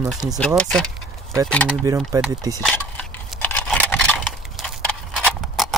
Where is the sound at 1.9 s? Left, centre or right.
Centre.